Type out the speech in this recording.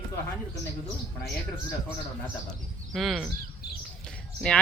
તો હાજર કરીને કીધું, પણ આ એડ્રેસ બધા સોટાડવાના હતા બાકી. ને.